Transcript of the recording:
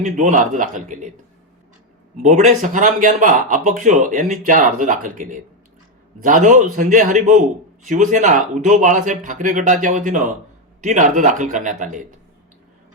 यांनी दोन अर्ज दाखल केले आहेत. बोबडे सखाराम ज्ञानबा अपक्ष यांनी चार अर्ज दाखल केले आहेत. जाधव संजय हरिभाऊ शिवसेना उद्धव बाळासाहेब ठाकरे गटाच्या वतीनं तीन अर्ज दाखल करण्यात आले आहेत.